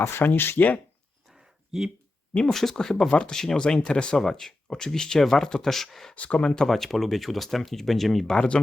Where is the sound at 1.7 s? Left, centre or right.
Centre.